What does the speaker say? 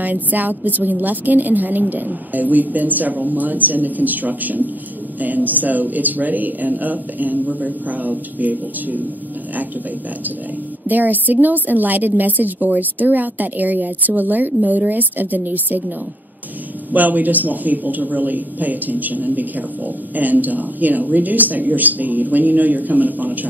South between Lufkin and Huntingdon. We've been several months into construction, and so it's ready and up, and we're very proud to be able to activate that today. There are signals and lighted message boards throughout that area to alert motorists of the new signal. Well, we just want people to really pay attention and be careful and, reduce your speed when you know you're coming up on a traffic.